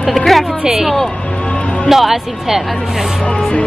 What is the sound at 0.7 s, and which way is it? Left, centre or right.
A woman's voice, centre.